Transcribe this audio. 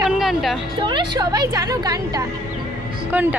কোন গানটা? তোমরা সবাই জানো গানটা। কোনটা?